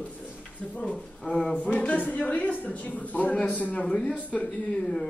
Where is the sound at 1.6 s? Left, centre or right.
Left.